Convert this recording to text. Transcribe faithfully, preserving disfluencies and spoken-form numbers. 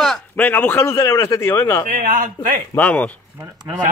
Venga, búscale un cerebro a este tío, venga. Se hace. Vamos.